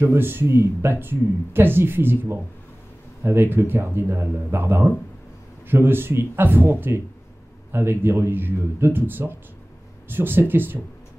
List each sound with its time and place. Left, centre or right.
0.0 s speech: right